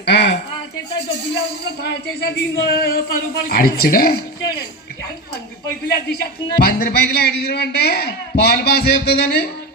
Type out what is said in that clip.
పాలు చేసా డబ్బులు లేకుండా పాలు చేసా దీని 10 రూపాయలు. ఆడిచ్చాడా? ఇచ్చాడు. పంది పైపులు తీసేస్తున్నాడు. పందిరి పైకి అడిగిన అంటే పాలు బాగా చెప్తుందని.